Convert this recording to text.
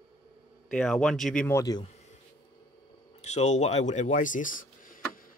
They are 1 GB module. So what I would advise is,